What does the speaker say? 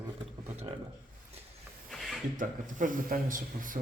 Випадку потреби. І так, а тепер детальніше про все.